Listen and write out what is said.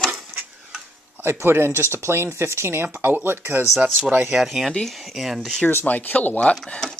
I put in just a plain 15 amp outlet because that's what I had handy, and here's my Kill A Watt.